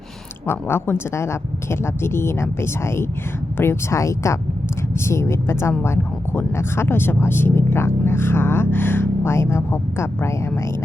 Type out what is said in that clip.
หวังว่าคุณจะได้รับเคล็ดลับดีๆนำไปใช้ประยุกต์ใช้กับ ชีวิตประจำวันของคุณนะคะ โดยเฉพาะชีวิตรักนะคะ ไว้มาพบกับไรใหม่.